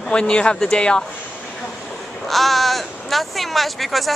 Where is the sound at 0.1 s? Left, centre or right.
Centre.